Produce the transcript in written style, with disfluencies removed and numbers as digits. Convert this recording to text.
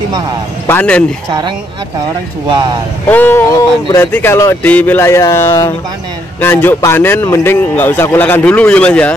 Mahal. Panen. Jarang ada orang jual. Oh, berarti kalau di wilayah panen. Nganjuk panen mending nggak usah kulakan dulu ya Mas ya.